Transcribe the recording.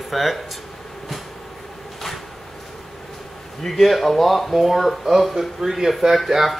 Effect. You get a lot more of the 3D effect after.